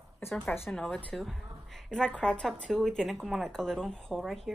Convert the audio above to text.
It's from Fashion Nova too. It's like crop top too. Y tiene como like a little hole right here.